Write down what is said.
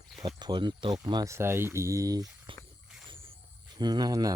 ผัดฝนตกมาใส่อีก นั่นน่ะ